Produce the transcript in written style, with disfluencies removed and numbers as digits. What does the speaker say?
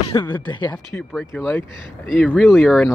The day after you break your leg, you really are in a